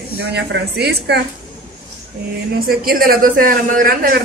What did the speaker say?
Doña Francisca. No sé quién de las dos sea la más grande, ¿verdad?